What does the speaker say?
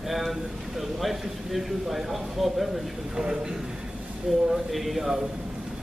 And a license issued by Alcohol Beverage Control for a